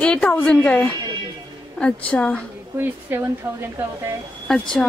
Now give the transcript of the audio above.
8,000 का है। अच्छा। कोई 7,000 का होता है। अच्छा।